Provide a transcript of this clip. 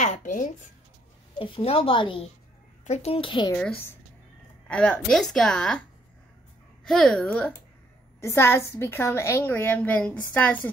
Happens if nobody freaking cares about this guy who decides to become angry and then decides to